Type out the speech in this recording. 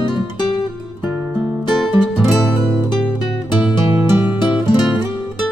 (no speech)